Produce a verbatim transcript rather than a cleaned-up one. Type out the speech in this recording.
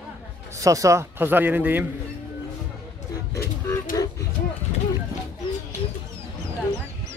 Sasa pazar yerindeyim.